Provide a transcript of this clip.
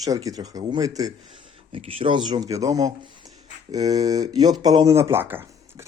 Wszelki trochę umyty, jakiś rozrząd, wiadomo. I odpalony na plaka.